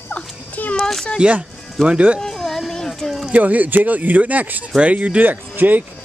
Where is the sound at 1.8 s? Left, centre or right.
Right.